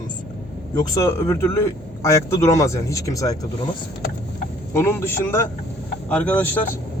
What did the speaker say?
Yoksa öbür türlü ayakta duramaz yani. Hiç kimse ayakta duramaz. Onun dışında arkadaşlar.